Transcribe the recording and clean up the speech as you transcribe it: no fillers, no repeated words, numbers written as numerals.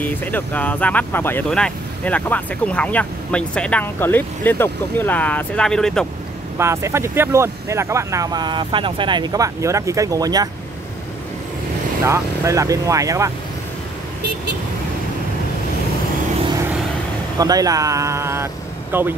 Sẽ được ra mắt vào 7 giờ tối nay, nên là các bạn sẽ cùng hóng nha. Mình sẽ đăng clip liên tục cũng như là sẽ ra video liên tục và sẽ phát trực tiếp luôn. Nên là các bạn nào mà fan dòng xe này thì các bạn nhớ đăng ký kênh của mình nha. Đó, đây là bên ngoài nha các bạn. Còn đây là cầu Bình.